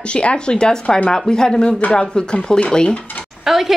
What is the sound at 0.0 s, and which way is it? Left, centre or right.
Speech, left.